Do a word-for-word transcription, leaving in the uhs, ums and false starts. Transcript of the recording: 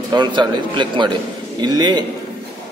Round solid click ಮಾಡಿ. ಇಲ್ಲಿ.